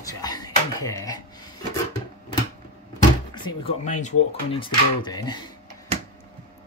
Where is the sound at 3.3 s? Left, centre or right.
Centre.